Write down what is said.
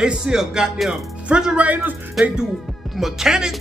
They sell goddamn refrigerators. They do mechanic.